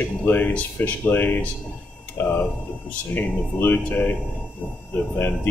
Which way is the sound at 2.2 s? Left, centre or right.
Left.